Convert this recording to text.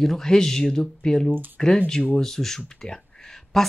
Regido pelo grandioso Júpiter.